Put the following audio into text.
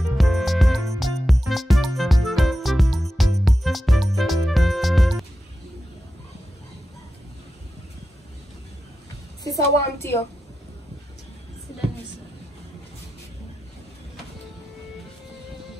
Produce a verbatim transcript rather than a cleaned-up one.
Sis, I want to you. Sit down, sir.